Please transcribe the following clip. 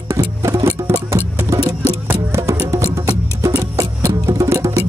(no speech)